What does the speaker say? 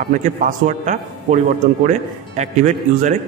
আপনাকে পাসওয়ার্ডটা পরিবর্তন করে অ্যাক্টিভেট ইউজারে।